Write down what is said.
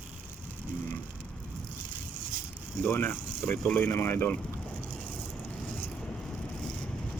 Doon na, tuloy-tuloy na mga idol.